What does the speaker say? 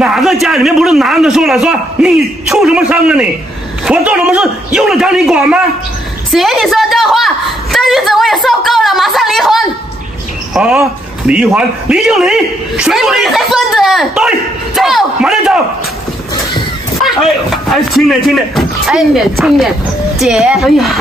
哪个家里面不是男的说了算？你出什么声啊你？我做什么事用得着你管吗？谁你说这话？这日子我也受够了，马上离婚！啊，离婚，离就离，谁不离？谁孙子？对，走，马上走。哎哎，轻点，轻点，轻点，轻点，姐。哎呀。